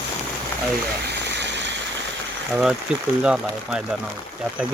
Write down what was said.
आहे का? सगळा चिखल झाला आहे मैदानावर. आता.